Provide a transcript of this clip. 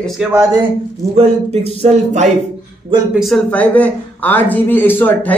इसके बाद है Google pixel 5, Google pixel 5 है, 8 GB 128।